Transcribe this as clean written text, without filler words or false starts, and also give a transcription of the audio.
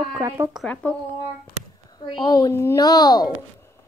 Crap, oh crap, oh. 4, 3, Oh no.